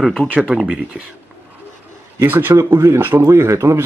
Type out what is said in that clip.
Говорит, лучше этого не беритесь. Если человек уверен, что он выиграет, он обязательно.